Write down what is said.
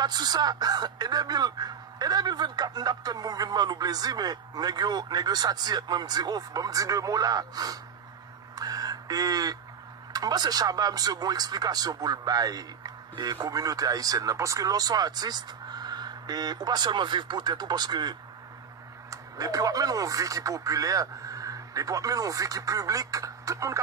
Sou sa. E 2024 m tap tann pou m vin ban nou plezi, men nèg yo satiyèt mwen, m di oh, ban m di 2 mo la. E m panse Shabba misye gon eksplikasyon pou l bay kominote ayisyèn nan. Paske lè w se yon atis, e ou pa sèlman viv pou tèt ou, paske depi w ap mennen yon vi ki popilè, depi w ap mennen yon vi ki piblik, tout moun.